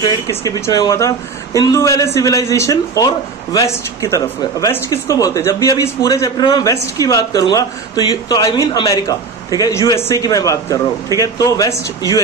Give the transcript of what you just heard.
Trade किसके बीच में हुआ था? Indu valley civilisation और वेस्ट की तरफ में। वेस्ट किसको बोलते हैं? जब भी अभी इस पूरे चैप्टर में वेस्ट की बात करूंगा तो I mean America, ठीक है, यूएसए की मैं बात कर रहा हूं, ठीक है। तो वेस्ट।